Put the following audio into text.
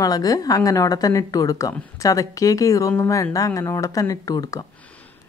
മുളക് അങ്ങനോടെ തന്നെ ഇട്ട് കൊടുക്കാം. ചതക്കിയ കീറൊന്നും വേണ്ട, അങ്ങനോടെ തന്നെ ഇട്ട് കൊടുക്കാം.